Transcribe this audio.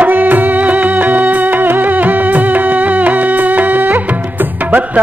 ಬತ್ತ.